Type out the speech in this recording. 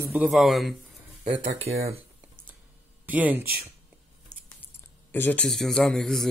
Zbudowałem takie 5 rzeczy związanych z